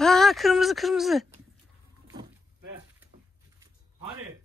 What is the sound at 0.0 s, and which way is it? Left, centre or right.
Speech, centre.